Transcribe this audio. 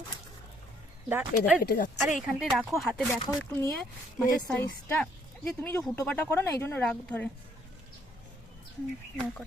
এই দেখ, ফেটে যাচ্ছে। আরে এইখানটায় রাখো, হাতে দেখাও একটু নিয়ে মাছের সাইজটা। যে তুমি যে হুটো কাটা করো না, এই জন্য রাগ ধরে।